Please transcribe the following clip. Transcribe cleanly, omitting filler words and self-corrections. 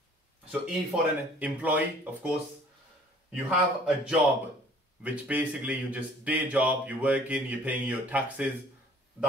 So E for an employee, of course, you have a job, which basically you just day job, you work in, you're paying your taxes.